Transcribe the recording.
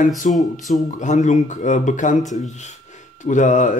Zughandlung bekannt oder.